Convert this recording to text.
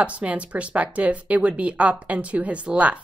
Man's perspective, it would be up and to his left.